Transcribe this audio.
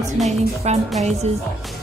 Alternating front raises.